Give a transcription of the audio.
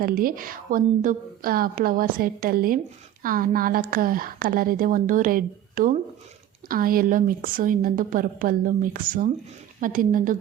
ಅಲ್ಲಿ ಒಂದು ಫ್ಲವರ್ ಸೆಟ್ಟಲ್ಲಿ ನಾಲ್ಕು ಕಲರ್ ಇದೆ. ಒಂದು red yellow mix, ಇನ್ನೊಂದು ಪರ್ಪಲ್ಲು ಮಿಕ್ಸು ಮತ್ತು ಇನ್ನೊಂದು.